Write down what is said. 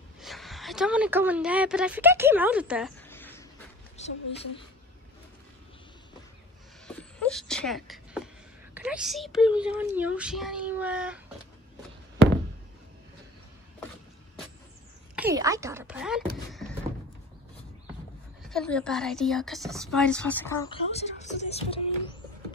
I don't want to go in there, but I think I came out of there for some reason. Let's check. Can I see Blue Yoshi anywhere? Hey, I got a plan. It's gonna be a bad idea because the spider's supposed to come closer after this, but I mean.